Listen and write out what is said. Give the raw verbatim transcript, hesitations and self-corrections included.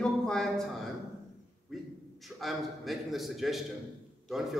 Your quiet time, we, I'm making the suggestion, don't feel